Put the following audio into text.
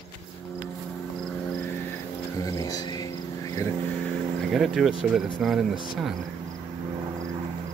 Let me see. I gotta do it so that it's not in the sun.